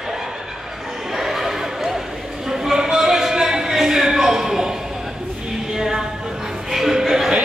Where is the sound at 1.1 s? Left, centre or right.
Centre.